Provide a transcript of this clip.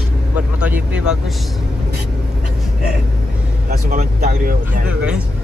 Buat MotoGP bagus. Langsung kalau cak dia. Aduh, guys.